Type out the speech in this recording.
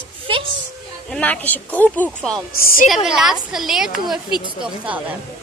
Vis. Daar maken ze kroepoek van. Dat hebben we laatst geleerd toen we een fietstocht hadden.